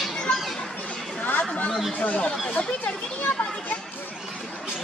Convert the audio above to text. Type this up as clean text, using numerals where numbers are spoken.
अभी चढ़ के नहीं आ पाती क्या?